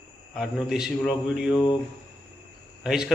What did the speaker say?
આજનો દેશી vlog video અહીં જ.